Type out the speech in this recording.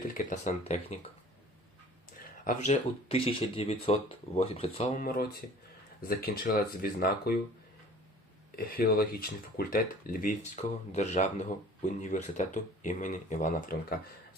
Та сантехнік. А вже у 1987 році закінчила з відзнакою філологічний факультет Львівського державного університету імені Івана Франка.